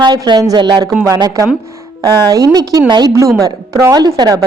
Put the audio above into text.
Hi friends, எல்லாருக்கும் வணக்கம். இன்னைக்கு நைட் ப்ளூமர் ப்ராலிஃபெரா.